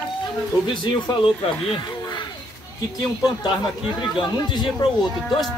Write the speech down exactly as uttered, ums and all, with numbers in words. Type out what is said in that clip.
O vizinho falou pra mim que tinha um fantasma aqui brigando. Um dizia para o outro, dois.